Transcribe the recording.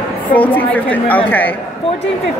14, 15, okay. 14,